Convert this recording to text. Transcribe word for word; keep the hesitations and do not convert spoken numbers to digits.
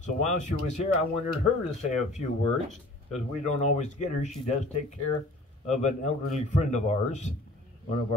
So while she was here, I wanted her to say a few words, because we don't always get her. She does take care of an elderly friend of ours, one of our.